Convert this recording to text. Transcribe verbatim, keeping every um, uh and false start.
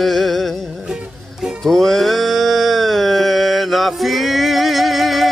Το ένα.